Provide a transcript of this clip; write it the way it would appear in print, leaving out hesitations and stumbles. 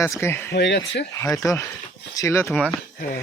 আজকে হয়ে গেছে হয়তো ছিল তোমার।